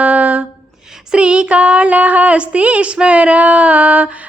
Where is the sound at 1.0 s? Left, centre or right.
Right.